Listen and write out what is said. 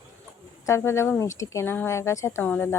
তারপর দেখো মিষ্টি কেনা হয়ে গেছে, তোমাদের।